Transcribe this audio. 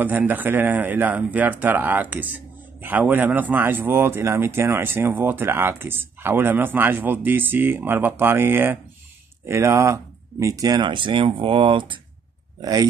ندخلها إلى انفرتر عاكس، يحولها من 12 فولت إلى 220 فولت العاكس، يحولها من 12 فولت DC مال البطارية إلى 220 فولت.